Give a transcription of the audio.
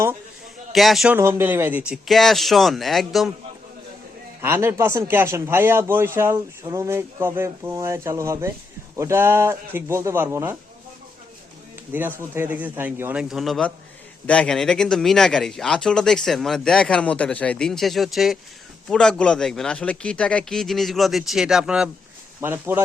Cash on home delivery দিচ্ছি, cash on, একদম 100% cash on. ভাইয়া, বরিশাল শোরুমে কবে পুনরায় চালু হবে? ওটা ঠিক বলতে পারবো না। দিনাজপুর থেকে দেখছি, thank you, অনেক ধন্যবাদ। দেখেন, এটা কিন্তু মিনাকারি আঁচলটা দেখছেন, মানে দেখার মতো একটা শাড়ি। দিন শেষে হচ্ছে প্রোডাক্টগুলো দেখবেন, আসলে কি টাকায় কি জিনিসগুলো দিচ্ছি, এটা আপনারা মানে প্রোডাক্ট।